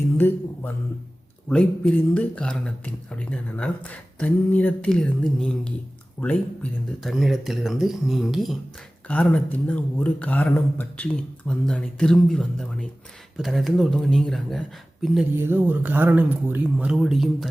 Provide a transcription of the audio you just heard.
உழைப்பிரிந்து காரணத்தின் அப்படின்னா என்னென்னா, தன்னிடத்திலிருந்து நீங்கி, உழைப்பிரிந்து தன்னிடத்திலிருந்து நீங்கி, காரணத்தின்னா ஒரு காரணம் பற்றி வந்தானே, திரும்பி வந்தவனே. இப்போ தன்னிடத்திலிருந்து ஒருத்தவங்க நீங்கிறாங்க, பின்னர் ஏதோ ஒரு காரணம் கூறி மறுபடியும்.